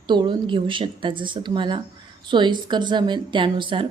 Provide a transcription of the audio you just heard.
तोळून घेऊ शकता, जसं तुम्हाला सोयीस्कर जमेल त्यानुसार.